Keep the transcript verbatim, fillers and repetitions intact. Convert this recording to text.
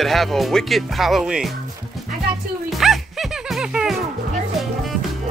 Have a wicked Halloween. I got two.